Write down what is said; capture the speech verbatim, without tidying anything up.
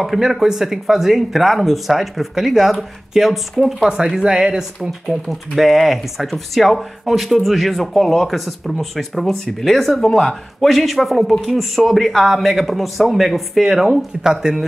A primeira coisa que você tem que fazer é entrar no meu site para ficar ligado, que é o desconto passagens aéreas ponto com ponto b r, site oficial, onde todos os dias eu coloco essas promoções para você, beleza? Vamos lá. Hoje a gente vai falar um pouquinho sobre a mega promoção, mega feirão que tá tendo.